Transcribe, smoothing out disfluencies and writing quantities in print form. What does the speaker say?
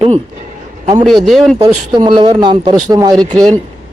நம்முடைய தேவன் பரிசுத்தமுள்ளவர், நான் பரிசுத்தமாயிருக்கிறேன்.